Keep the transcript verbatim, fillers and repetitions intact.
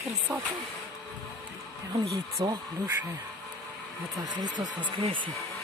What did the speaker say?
Красота. И он яйцо бывшее. Это Христос воскресе.